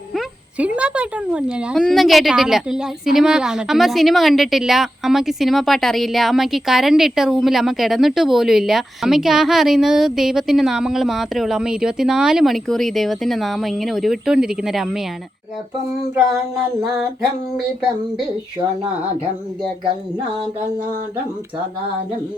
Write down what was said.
Cinema പാട്ടെന്ന് പറഞ്ഞാൽ ഞാൻ ഒന്നും കേട്ടിട്ടില്ല. കാണത്തില്ല, അമ്മ സിനിമ കണ്ടിട്ടില്ല. അമ്മയ്ക്ക് സിനിമ പാട്ട് അറിയില്ല. അമ്മയ്ക്ക് കരണ്ട് ഇട്ട റൂമിൽ അമ്മ കിടന്നിട്ട് പോലും ഇല്ല. അമ്മയ്ക്ക് ആഹാ അറിയുന്നത് ദൈവത്തിന്റെ നാമങ്ങൾ മാത്രമേ ഉള്ളൂ. അമ്മ 24 മണിക്കൂർ ഈ ദൈവത്തിന്റെ നാമം ഇങ്ങനെ ഉരുവിട്ടുകൊണ്ടിരിക്കുന്ന ഒരു അമ്മയാണ്. പ്രഭം പ്രാണനാഥം വിഭം വിശ്വനാഥം ജഗന്നാഥനാഥം സദാനം.